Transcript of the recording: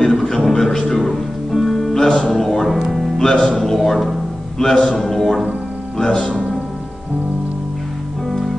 To become a better steward. Bless them, Lord. Bless them, Lord. Bless them, Lord. Bless them.